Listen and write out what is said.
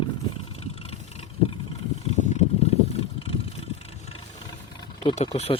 Тут кусочок.